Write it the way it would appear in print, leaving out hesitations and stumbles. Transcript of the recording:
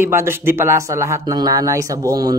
Mother's Day pala sa lahat ng nanay sa buong mundo.